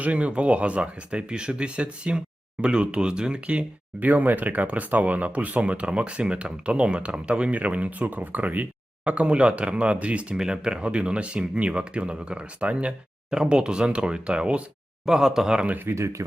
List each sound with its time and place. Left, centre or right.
0.0 s speech: right
4.0 s speech: right
9.0 s speech: right
10.3 s speech: centre
15.0 s speech: centre
15.5 s speech: right
16.0 s speech: right